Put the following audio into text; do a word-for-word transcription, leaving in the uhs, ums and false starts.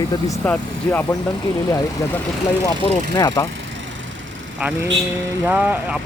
इथं दिसतात, जी अबंडन केलेली आहे, ज्याचा कुठलाही वापर होत नाही आता. आणि ह्या.